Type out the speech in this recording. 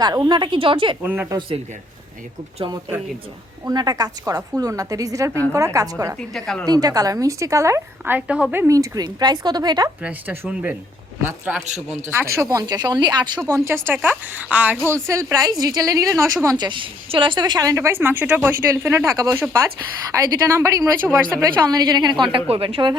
আর ওড়নাটা কি জর্জেট? ওড়নাটাও সিল্কের, এই যে খুব চমৎকার কিন্তু। ওড়নাটা কাজ করা, ফুল ওড়নাতে ডিজিটাল প্রিন্ট করা, কাজ করা। তিনটা কালার। তিনটা কালার, মিষ্টি কালার আর একটা হবে mint green. Price কত ভাই এটা? প্রাইসটা শুনবেন, মাত্র 850। 850, অনলি 850 টাকা। আর হোলসেল প্রাইস, রিটেলে নিলে 950। চলে আসতে হবে শাল এন্টারপ্রাইজ, মাকসুদা 65 এলিফেন্ট, ঢাকা 1205। আর এই দুটো নাম্বারই রয়েছে, হোয়াটসঅ্যাপ রয়েছে, অনলাইনের জন্য এখানে কন্ট্যাক্ট করবেন সবাই।